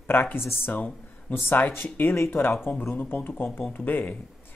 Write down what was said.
Para aquisição no site eleitoralcombruno.com.br.